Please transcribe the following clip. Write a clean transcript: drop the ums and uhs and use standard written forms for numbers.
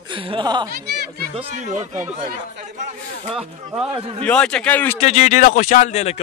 10 منٹ ور کام کاوه. یو چکه وشته جی، ډیره خوشحال دی لکه.